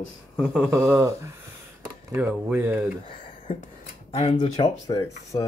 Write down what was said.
You're weird. And the chopsticks, so.